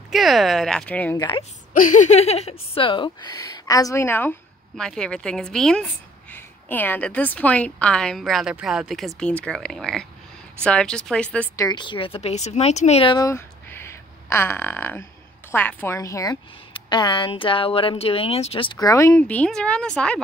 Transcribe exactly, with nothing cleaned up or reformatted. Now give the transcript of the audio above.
Good afternoon, guys. So, as we know, my favorite thing is beans. And at this point, I'm rather proud because beans grow anywhere. So I've just placed this dirt here at the base of my tomato uh, platform here. And uh, what I'm doing is just growing beans around the side.